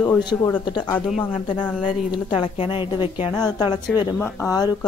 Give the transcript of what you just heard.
ഒഴിച്ച് കൊടുത്തിട്ട് അതും അങ്ങനെ തന്നെ നല്ല രീതിയിൽ തിളയ്ക്കാനായിട്ട് വെക്കുകയാണ്. അത് തിളച്ച് വരുമ്പോൾ ആ ഒരു